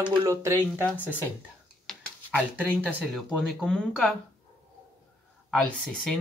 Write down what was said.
Ángulo 30, 60. Al 30 se le opone como un K, al 60.